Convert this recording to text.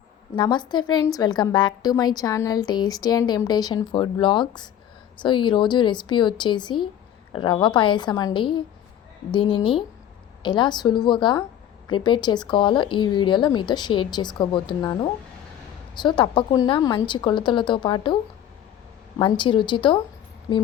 నమస్తే friends, welcome back to my channel Tasty and Temptation Food Blogs. So ఈరోజు recipe వచ్చేసి రవ్వ పాయసం అండి. దీనిని ఎలా సులువుగా ప్రిపేర్ చేసుకోవాలో ఈ వీడియోలో మీతో షేర్ చేసుకోబోతున్నాను. సో తప్పకుండా మంచి కొలతలతో పాటు మంచి రుచితో మీ